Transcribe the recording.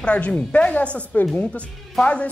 Comprar de mim? Pega essas perguntas, faz a